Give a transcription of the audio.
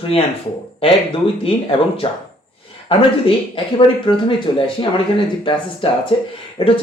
3 and 4, 1, 2, 3 এবং 4। আমরা যদি একেবারে প্রথমে চলে আসি, আমার এখানে যে প্যাসেজটা আছে এটা হচ্ছে।